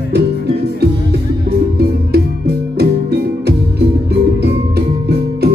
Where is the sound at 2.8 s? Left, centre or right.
Right.